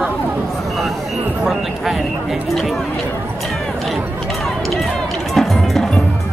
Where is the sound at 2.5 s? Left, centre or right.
Centre.